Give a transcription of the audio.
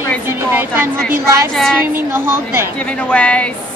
It's going to be very fun. We'll be live streaming the whole thing. Giving away.